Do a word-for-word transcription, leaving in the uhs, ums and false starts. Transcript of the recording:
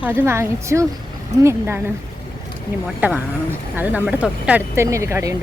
അത് വാങ്ങിച്ചു. ഇനി എന്താണ്? ഇനി മുട്ട വാങ്ങണം. അത് നമ്മുടെ തൊട്ടടുത്ത് തന്നെ ഒരു കടയുണ്ട്.